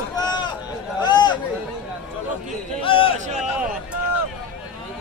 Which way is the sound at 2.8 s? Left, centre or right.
Centre.